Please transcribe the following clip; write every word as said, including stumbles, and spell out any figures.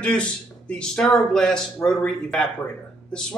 Introduce the Steroglass Rotary Evaporator. This is